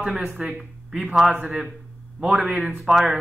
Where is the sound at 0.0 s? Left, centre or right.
Right.